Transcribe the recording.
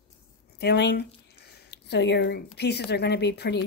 filling. So your pieces are going to be pretty